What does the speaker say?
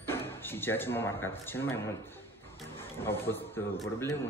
Și ceea ce m-a marcat cel mai mult au fost vorbele.